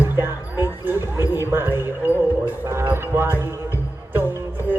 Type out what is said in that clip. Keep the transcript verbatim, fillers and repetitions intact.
จะไม่คิดมีใหม่โอ้สามวัย จงเชื่อ